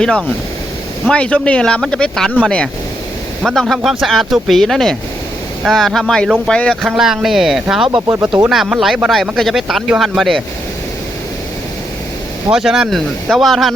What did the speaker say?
พี่น้อง ไม้ซุมนี้ล่ะมันจะไปตันมาเนี่ย มันต้องทำความสะอาดซุปีนะเนี่ย ถ้าไม้ลงไปข้างล่างนี่ ถ้าเฮาบ่เปิดประตูน้ำมันไหลบ่ได้ มันก็จะไปตันอยู่หั่นมาเด้ เพราะฉะนั้น แต่ว่าถ้า